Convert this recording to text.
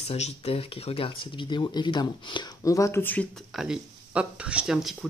Sagittaires qui regardent cette vidéo, évidemment. On va tout de suite aller, hop, jeter un petit coup.